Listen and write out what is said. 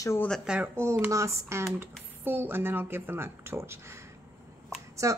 Sure that they're all nice and full, and then I'll give them a torch. So